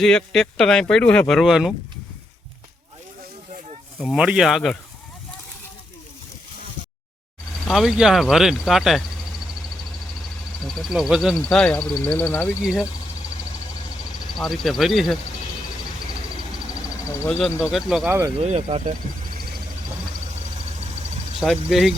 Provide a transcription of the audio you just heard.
એક ટ્રેક્ટર અહીં પડ્યું છે ભરવાનું, તો મળીએ આગળ. આવી ગયા છે ભરીને કાંટે. કેટલો વજન થાય. આપણી લેલન આવી ગઈ છે, આ રીતે ભરી છે. વજન તો કેટલોક આવે જોઈએ કાંટે. સાહેબ બેસી.